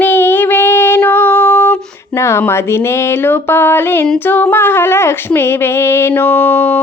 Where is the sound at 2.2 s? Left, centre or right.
Left.